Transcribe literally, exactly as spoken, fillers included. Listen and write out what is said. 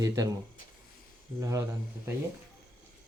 ખેતરમાં. લહળો તાન જતાઈએ.